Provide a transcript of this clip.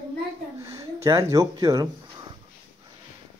Nereden biliyor? Gel, yok diyorum.